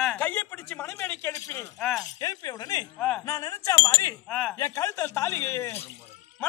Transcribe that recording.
கையை பிடிச்சு மணமேடைக்கு எழுப்பினேன். எழுப்பிய உடனே நான் நினைச்ச மாதிரி என் கழுத்துல தாலி.